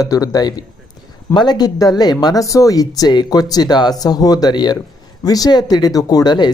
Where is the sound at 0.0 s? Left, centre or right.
Centre.